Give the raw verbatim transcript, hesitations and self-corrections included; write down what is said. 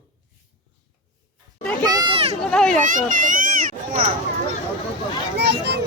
দেখে করছিল না, ওই দেখো।